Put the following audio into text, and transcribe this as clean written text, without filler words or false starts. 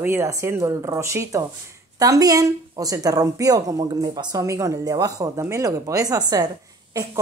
Vida haciendo el rollito. También, o se te rompió, como que me pasó a mí con el de abajo, también lo que podés hacer es